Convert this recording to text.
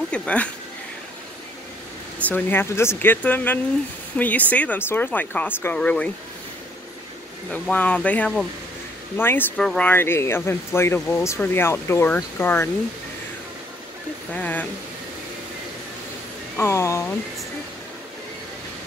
Look at that. So you have to just get them, and when you see them, sort of like Costco, really. But wow, they have a nice variety of inflatables for the outdoor garden. Look at that. Oh.